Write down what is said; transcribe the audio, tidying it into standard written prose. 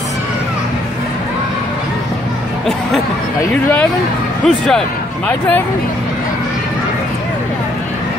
Are you driving? Who's driving? Am I driving?